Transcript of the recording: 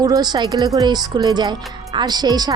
রোজ সাইকেলে করে স্কুলে যায়, আর সেই।